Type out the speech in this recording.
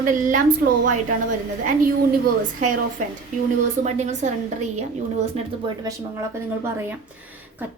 എല്ലാം സ്ലോ ആയിട്ടാണ് വരുന്നത്. ആൻഡ് യൂണിവേഴ്സ്, ഹൈറോഫെൻറ്റ്, യൂണിവേഴ്സുമായിട്ട് നിങ്ങൾ സറണ്ടർ ചെയ്യുക. യൂണിവേഴ്സിന്റെ അടുത്ത് പോയിട്ട് വിഷമങ്ങളൊക്കെ നിങ്ങൾ പറയാം.